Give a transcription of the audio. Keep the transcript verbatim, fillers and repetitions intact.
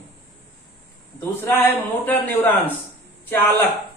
दूसरा है motor neurons, चालक।